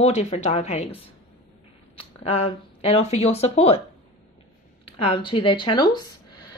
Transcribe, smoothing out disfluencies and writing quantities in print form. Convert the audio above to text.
More different diamond paintings and offer your support to their channels.